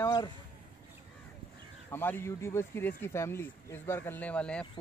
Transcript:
और हमारी यूट्यूबर्स की रेस की फैमिली इस बार करने वाले हैं।